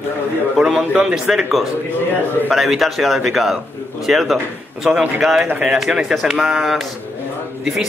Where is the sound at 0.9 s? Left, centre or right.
Centre.